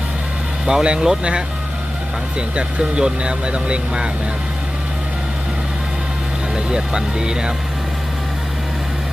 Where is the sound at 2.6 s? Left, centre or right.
Centre.